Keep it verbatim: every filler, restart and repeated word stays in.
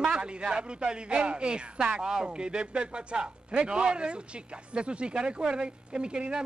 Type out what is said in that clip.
Brutalidad. La brutalidad. El- exacto. Ah, ok. De- del Pachá. Recuerden, No, de sus chicas. De sus chicas. Recuerden que mi querida